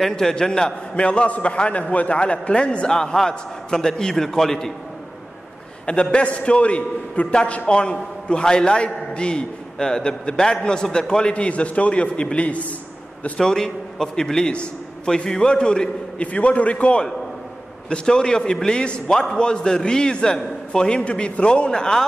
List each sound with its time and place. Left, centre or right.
0.0 s a man's voice: centre
5.9 s a man's voice: left
13.4 s a man's voice: centre
16.3 s a man's voice: left